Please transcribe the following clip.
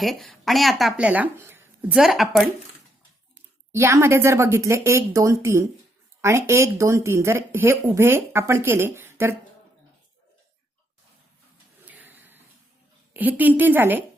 आणि आता आपल्याला जर आपण यामध्ये जर बघितले 1 2 3 आणि 1 2 3 जर हे उभे आपण केले तर हे 3 3 झाले.